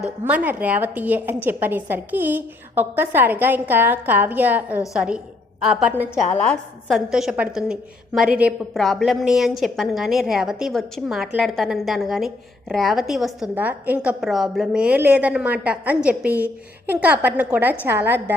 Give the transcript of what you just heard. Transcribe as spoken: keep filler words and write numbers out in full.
మన రేవతియే అని చెప్పనేసరికి ఒక్కసారిగా ఇంకా కావ్య సారీ అపర్ణ చాలా సంతోషపడుతుంది. మరి రేపు ప్రాబ్లంని అని చెప్పాను కానీ రేవతి వచ్చి మాట్లాడతానంది అనగానే రేవతి వస్తుందా, ఇంకా ప్రాబ్లమే లేదనమాట అని చెప్పి ఇంకా అపర్ణ కూడా చాలా.